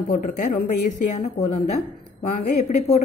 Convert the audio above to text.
போட்டிருக்கேன். ரொம்ப ஈஸியான கோலம் தான். வாங்க எப்படி போடுற.